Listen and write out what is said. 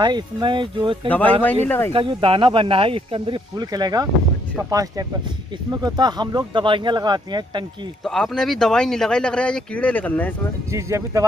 इसमें जो दवाई ववाई नहीं लगाई? इसका जो दाना बनना है इसके अंदर ही फूल खिलेगा। कपास टाइप का। इसमें क्या होता है, हम लोग दवाइयाँ लगाते हैं टंकी। तो आपने अभी दवाई नहीं लगाई, लग रहा है ये कीड़े निकल रहे हैं इसमें। जी जी, अभी दवाई।